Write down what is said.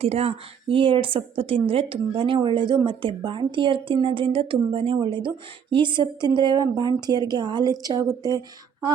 ಈ ಎರಡು ಸೊಪ್ಪು ತಿಂದರೆ ತುಂಬಾ ಒಳ್ಳೆಯದು. ಮತ್ತು ಬಾಣಂತಿಯರು ತಿನ್ನೋದ್ರಿಂದ ತುಂಬಾ ಒಳ್ಳೆಯದು. ಈ ಸೊಪ್ಪು ತಿಂದರೆ ಬಾಣಂತಿಯರಿಗೆ ಹಾಲು ಹೆಚ್ಚಾಗುತ್ತೆ.